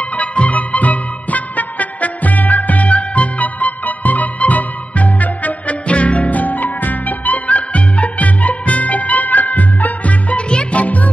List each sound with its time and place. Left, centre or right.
0.0 s music: left